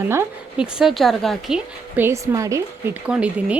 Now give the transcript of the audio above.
Mixer ಜಾರ್ಗೆ ಹಾಕಿ paste ಮಾಡಿ ಇಟ್ಕೊಂಡಿದ್ದೀನಿ.